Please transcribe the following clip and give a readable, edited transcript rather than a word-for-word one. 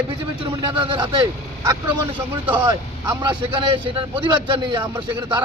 BJP Trinamool নেতাদের হাতে আক্রমণ সংঘটিত হয়, আমরা সেখানে সেটার প্রতিবাদ জানিয়ে আমরা সেখানে দাঁড়াই।